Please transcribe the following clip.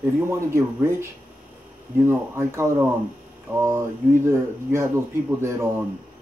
If you want to get rich, you know, I call it you have those people that.